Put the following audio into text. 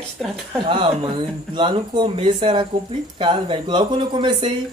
Te trataram? Ah, mano, lá no começo era complicado, velho. Logo quando eu comecei.